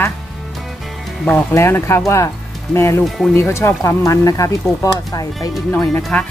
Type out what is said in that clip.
บอกแล้วนะคะว่าแม่ลูกคู่นี้เขาชอบความมันนะคะ พี่ปูก็ใส่ไปอีกหน่อยนะคะ